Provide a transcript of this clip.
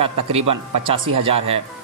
तकरीबन 85,000 है।